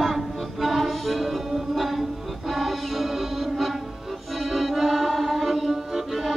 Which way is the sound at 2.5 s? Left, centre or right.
Centre.